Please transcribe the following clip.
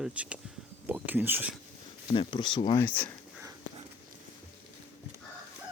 Поки він щось не просувається.